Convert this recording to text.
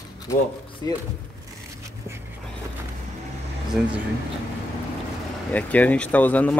Vou, Ciro. 220. E aqui a gente tá usando uma